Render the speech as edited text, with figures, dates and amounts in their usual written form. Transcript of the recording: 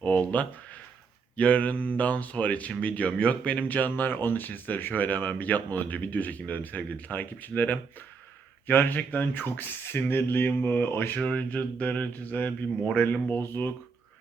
Oldu. Yarından sonra için videom yok benim canlar. Onun için sizlere şöyle hemen bir yatmadan önce video çekeyim dedim sevgili takipçilerim. Gerçekten çok sinirliyim böyle aşırı derecede bir moralim bozuk.